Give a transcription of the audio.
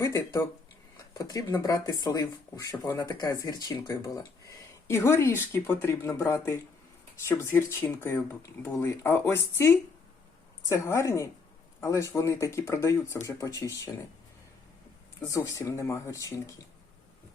То потрібно брати сливку, щоб вона така з гірчинкою була. І горішки потрібно брати, щоб з гірчинкою були. А ось ці, це гарні, але ж вони такі продаються вже почищені. Зовсім нема гірчинки.